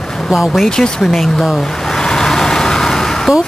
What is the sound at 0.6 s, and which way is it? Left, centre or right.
Speech, centre.